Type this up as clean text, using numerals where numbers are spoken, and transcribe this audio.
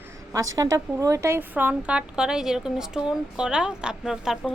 মাঝখানটা পুরোটাই ফ্রন্ট কাট করা, এই যেরকম স্টোন করা, তারপর।